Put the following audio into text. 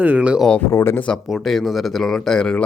Of റോഡിനെ support ചെയ്യുന്ന തരത്തിലുള്ള ടയറുകൾ.